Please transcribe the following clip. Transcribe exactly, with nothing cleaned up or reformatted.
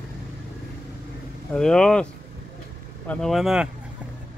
Adiós. Buena, buena.